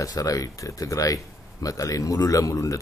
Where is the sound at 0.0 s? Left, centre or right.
Left.